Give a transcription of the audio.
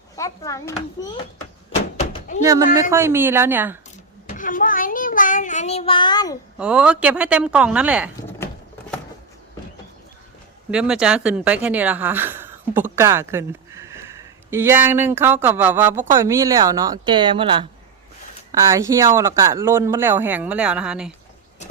That one, you see? เนี่ยมันไม่ค่อยมีแล้วเนี่ย Hambo, anyone, anyone. โอ้เก็บให้เต็มกล่องนั่นแหละ เดี๋ยวมาจ้าขึ้นไปแค่นี้ละค่ะ บ่กล้าขึ้น อีกอย่างหนึ่งเขากับแบบว่าบ่ค่อยมีแล้วเนาะแก่เมื่อล่ะเหี่ยวแล้วก็ล่นมาแล้วแห้งมาแล้วนะคะนี่